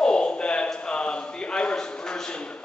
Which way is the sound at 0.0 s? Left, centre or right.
Centre.